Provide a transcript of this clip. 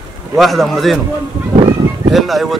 Waaxda Madiino in ay.